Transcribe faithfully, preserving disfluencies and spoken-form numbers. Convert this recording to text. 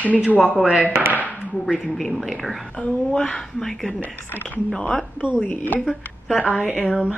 I need to walk away. We'll reconvene later. Oh my goodness, I cannot believe that I am